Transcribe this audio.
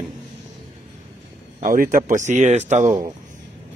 Ahorita pues sí he estado.